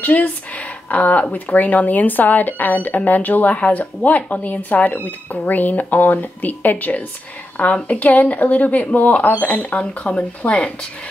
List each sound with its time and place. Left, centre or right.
0.0 s speech: left